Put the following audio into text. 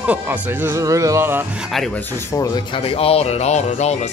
I said, is it really like that? Anyways, there's four of them coming on and on and on.